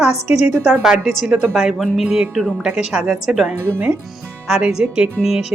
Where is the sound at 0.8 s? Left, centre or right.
Centre.